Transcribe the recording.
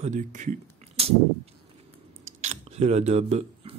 Pas de cul. C'est la daube.